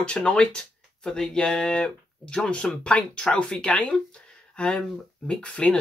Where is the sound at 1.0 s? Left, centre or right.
Centre.